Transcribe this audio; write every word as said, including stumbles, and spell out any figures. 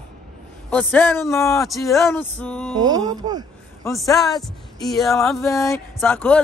Você no norte, eu no sul. Opa! Um sete e ela vem, sacou.